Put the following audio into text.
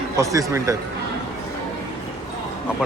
35 मिनिटं आहेत. आपण.